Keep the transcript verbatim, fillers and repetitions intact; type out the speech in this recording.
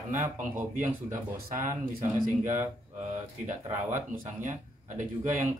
Karena penghobi yang sudah bosan misalnya Hmm. sehingga e, tidak terawat musangnya, ada juga yang